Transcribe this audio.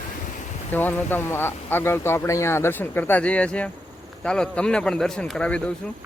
જવાનું તો આગળ તો આપણે અહીંયા દર્શન કરતા જઈએ છીએ. ચાલો, તમને પણ દર્શન કરાવી દઉં છું.